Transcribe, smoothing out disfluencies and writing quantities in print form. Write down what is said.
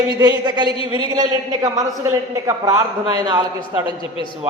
విధేయత కలిగి విరిగిన యొక్క మనసు కలిగిన యొక్క ప్రార్థన ఆయన ఆలకిస్తాడని చెప్పేసి.